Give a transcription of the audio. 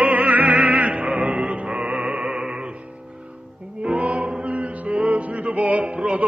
Varisesid vaprad.